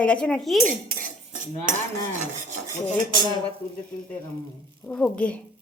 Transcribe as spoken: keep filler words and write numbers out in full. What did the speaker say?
হয়ে গেছে নাকি? না না, প্রথম খোলা আবার তুলতে তুলতে এরকম হয়। ও গে।